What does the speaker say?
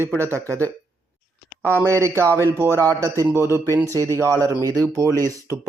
குறிப்பிடத்தக்கது. அமெரிக்காவில் போராட்டத்தின் போது பெண் செய்தியாளர் மீது போலீஸ்.